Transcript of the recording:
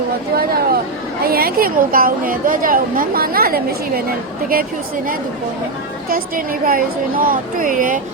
သူကကြတော့အရမ်းခင်ဖို့ကောင်းတယ်။သူကကြတော့မာန်မာနလည်းမရှိဘဲနဲ့တကယ်ဖြူစင်တဲ့သူပေါ့နော်။ Casting တွေပါဆိုရင်တော့တွေ့ရဲ။